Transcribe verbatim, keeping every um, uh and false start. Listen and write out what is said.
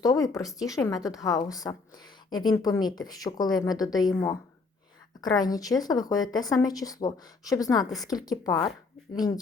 Простіший метод Гаусса. Він помітив, що коли ми додаємо крайні числа, виходить те саме число. Щоб знати, скільки пар, він